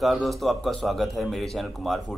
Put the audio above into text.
नमस्कार दोस्तों, आपका स्वागत है मेरे चैनल कुमार फूड।